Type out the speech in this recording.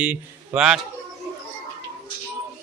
વાહ.